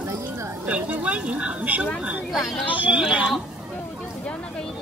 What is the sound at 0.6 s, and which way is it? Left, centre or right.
Speech, centre.